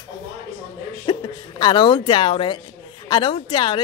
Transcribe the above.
I don't doubt it. I don't doubt it.